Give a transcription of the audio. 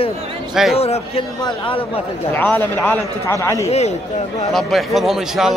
تدورها بكل ما العالم ما تلقاها. العالم تتعب عليه. إيه ربي يحفظهم ان شاء الله.